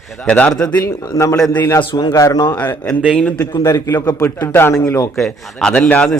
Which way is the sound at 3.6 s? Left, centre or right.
Left.